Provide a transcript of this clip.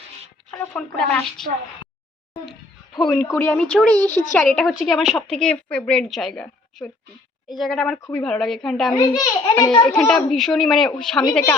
চলো ফোন করে আবার আসছি। ফোন করে আমি চলে এসেছি। আর এটা হচ্ছে কি আমার সব থেকে ফেভারিট জায়গা, সত্যি এই জায়গাটা আমার খুবই ভালো লাগে। এখানটা আমি মানে এখানটা ভীষণই মানে সামনে থেকে।